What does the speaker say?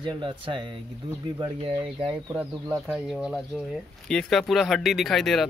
Result अच्छा है, दूध भी बढ़ गया है, गाय पूरा दुबला था, ये वाला जो है ये इसका पूरा हड्डी दिखाई दे रहा।